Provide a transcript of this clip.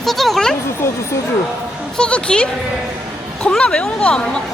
소주 먹을래? 소주, 소주, 소주. 소주 기? 겁나 매운 거 안 먹.